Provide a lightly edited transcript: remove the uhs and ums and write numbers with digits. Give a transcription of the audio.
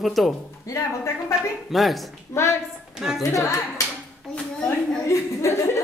Foto. Mira, voltea con papi. Max. Max. Max, Mira. Ay, ay.